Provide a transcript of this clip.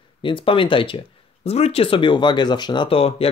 Więc pamiętajcie, zwróćcie sobie uwagę zawsze na to, jak